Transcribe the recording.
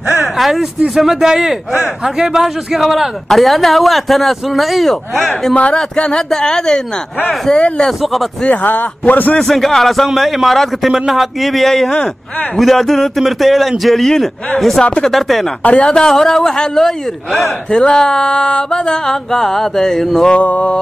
Aadistiisa ma daaye, halkay bahashu iska qabalaada. Aryaadhaha waa tanaasulna iyo Imaaraadkan hadda aadaynaa, see leesu qabadsiihaa? War sidiisanka aalasan mee Imaaraadka timirnahaad qiibiyay ha gudaadada timirta eeda anjeeliyiina xisaabta ka darteena. Aryaadaha horaa waxaa loo yidhi tilaabada aan qaadayno.